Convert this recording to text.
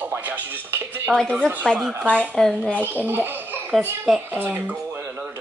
Oh my gosh, you just kicked it. Oh, there's a funny part, like in the, because the end.